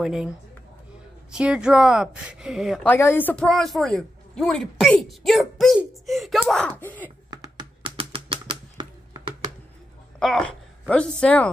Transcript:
Teardrop. I got a surprise for you. You want to get beat? Get beat! Come on! Oh, where's the sound?